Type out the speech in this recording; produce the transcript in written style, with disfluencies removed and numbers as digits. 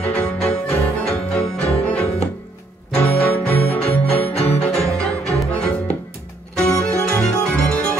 (no speech)